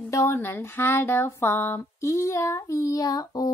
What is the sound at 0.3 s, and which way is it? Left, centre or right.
A woman's voice, left.